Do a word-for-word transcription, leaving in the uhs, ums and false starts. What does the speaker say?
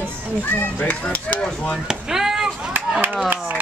Base rep scores one. Oh.